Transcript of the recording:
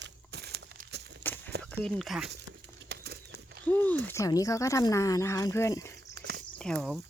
ขึ้นค่ะ แถวนี้เขาก็ทำนานะคะเพื่อน แถว